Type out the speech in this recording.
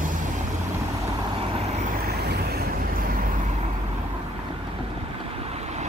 (no speech)